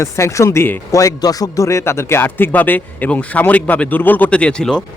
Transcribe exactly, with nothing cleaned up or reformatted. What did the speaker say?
Sanction দিয়ে কয়েক দশক ধরে তাদেরকে আর্থিকভাবে এবং সামরিকভাবে দুর্বল করতে চেয়েছিল।